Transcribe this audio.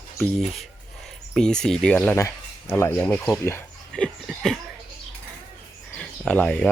ปี 4 เดือนแล้วนะ อะไหล่ยังไม่ครบอยู่ อะไหล่ก็